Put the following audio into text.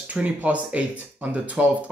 20 past 8 on the 12th